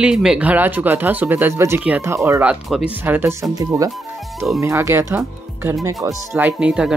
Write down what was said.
मैं घर आ चुका था, सुबह 10 बजे किया था और रात को अभी 10:30 समथिंग होगा, तो मैं आ गया था घर में, कॉज लाइट नहीं था घर।